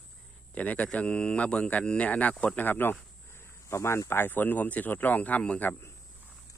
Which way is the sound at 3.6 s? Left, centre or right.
Left.